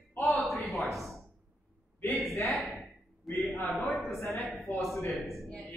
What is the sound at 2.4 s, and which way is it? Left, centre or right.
Speech, centre.